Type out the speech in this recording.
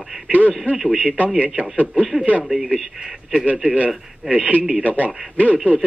比如施主席当年假设不是这样的一个这个心理的话，没有做这。